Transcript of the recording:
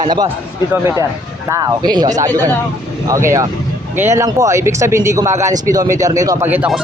Ano boss? Speedometer. Na, okay. Oh, sabi ko na. Okay, oh. Ganyan lang po. Ibig sabihin, hindi gumagana speedometer nito. Pakita ko.